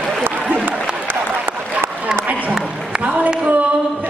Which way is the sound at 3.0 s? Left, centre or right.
Right.